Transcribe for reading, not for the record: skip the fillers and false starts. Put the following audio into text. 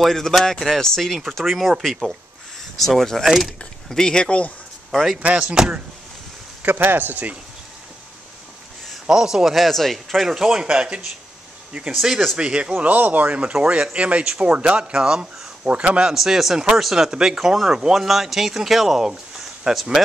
Way to the back, it has seating for 3 more people. So it's an 8 vehicle or 8 passenger capacity. Also, it has a trailer towing package. You can see this vehicle and all of our inventory at mhford.com or come out and see us in person at the big corner of 119th and Kellogg. That's